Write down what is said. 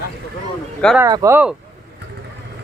કરા રાખો.